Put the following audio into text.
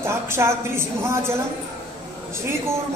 Takshadri Simhachalam Srikurma.